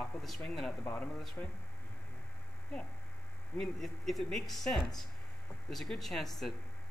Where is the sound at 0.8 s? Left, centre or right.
Left.